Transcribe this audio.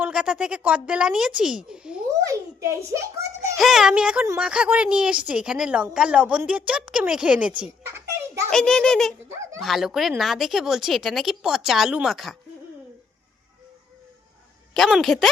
কলকাতা থেকে কদবেল আনিয়েছি। হ্যাঁ, আমি এখন মাখা করে নিয়ে এসেছি। এখানে লঙ্কা লবণ দিয়ে চটকে মেখে এনেছি। এই নে নে নে, ভালো করে না দেখে বলছি এটা নাকি পচা আলু মাখা। কেমন খেতে?